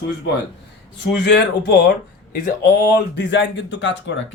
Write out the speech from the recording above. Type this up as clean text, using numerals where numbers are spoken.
Switch boil, সুইচের উপর এই যে অল ডিজাইন কিন্তু কাজ করা।